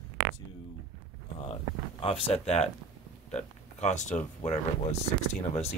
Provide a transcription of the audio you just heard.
to offset that cost of whatever it was, 16 of us